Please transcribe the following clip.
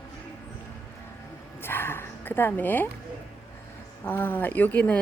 자, 그 다음에 여기는.